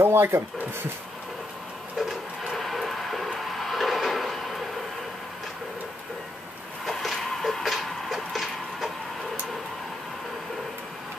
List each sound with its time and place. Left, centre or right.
0.0 s speech: right
2.0 s a sound: centre
6.9 s tick-tock: centre